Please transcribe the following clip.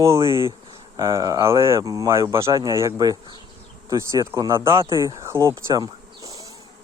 Але маю бажання якби ту сітку надати хлопцям.